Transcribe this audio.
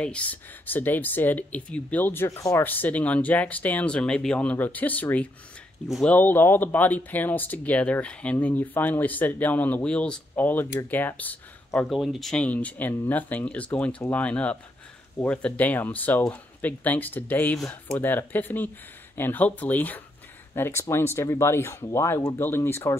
So Dave said, if you build your car sitting on jack stands or maybe on the rotisserie, you weld all the body panels together and then you finally set it down on the wheels, all of your gaps are going to change and nothing is going to line up worth a damn. So big thanks to Dave for that epiphany, and hopefully that explains to everybody why we're building these cars.